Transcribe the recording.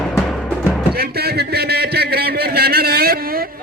जनता विद्यालयाच्या ग्राउंडवर जाणार आहोत.